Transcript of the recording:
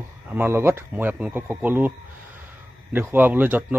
আমাৰ লগত। মই আপোনালোকক সকলো দেখুৱাবলৈ যত্ন।